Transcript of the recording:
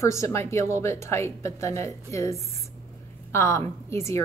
First it might be a little bit tight, but then it is easier.